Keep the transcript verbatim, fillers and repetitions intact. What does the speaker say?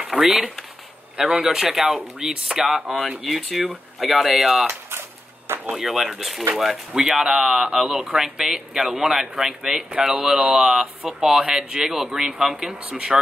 Reed, everyone go check out Reed Scott on YouTube. I got a, uh, well, your letter just flew away. We got a, a little crankbait, got a one-eyed crankbait, got a little uh, football head jig, a little green pumpkin, some shark.